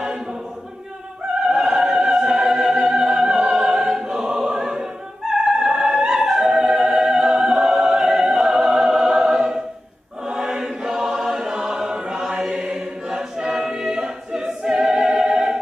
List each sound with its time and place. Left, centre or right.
0.0 s choir: centre
1.5 s opera: centre
10.2 s choir: centre